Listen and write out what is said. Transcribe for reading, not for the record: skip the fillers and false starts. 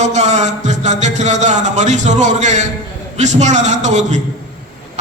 ಟ್ರಸ್ಟ್ನ ಅಧ್ಯಕ್ಷರಾದ ನಮ್ಮ ಹರೀಶ್ ಅವರು ಅವ್ರಿಗೆ ವಿಶ್ ಮಾಡೋಣ ಅಂತ ಹೋದ್ವಿ.